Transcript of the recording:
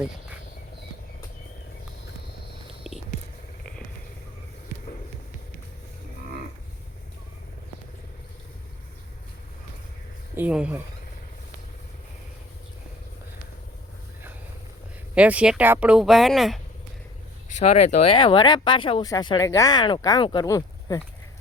એવું હોય. એ શેટા આપણે ઊભા હે ને સરે તો એ વરે પાછા ઉષા સડે ગાણું કામ કરવું.